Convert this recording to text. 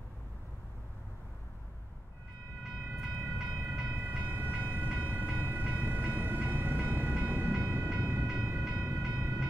(no speech)